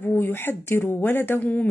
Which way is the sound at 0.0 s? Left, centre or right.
Left.